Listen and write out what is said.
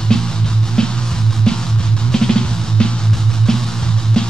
(no speech)